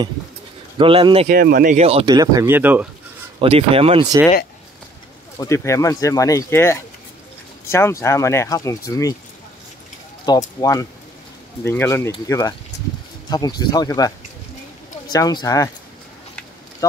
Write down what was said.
Ro le mne khe mane khe otoi le phai mi ya do. Otoi phai ya man se. Otoi phai ya man se mane khe sam sa mane haphung chu mi. Top 1 Bangalore ni hing khe ba. Haphung chu thaoh khe ba. Chang sa.